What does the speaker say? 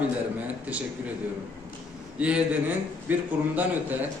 Abilerime teşekkür ediyorum. İHD'nin bir kurumdan öte